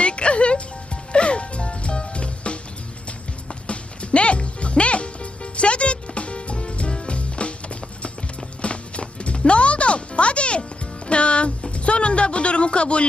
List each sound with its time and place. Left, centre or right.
0.0 s music: left
8.6 s clip-clop: left
11.1 s music: left
11.7 s a sound: left